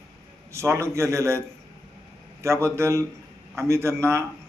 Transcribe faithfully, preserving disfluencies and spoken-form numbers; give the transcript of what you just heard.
Solve केलेले आहेत. त्याबद्दल आम्ही त्यांना.